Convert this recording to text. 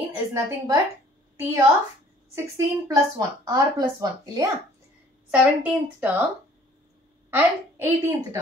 Is nothing but T of 16 plus 1, r plus 1 இல்லையா? 17th term and 18th term.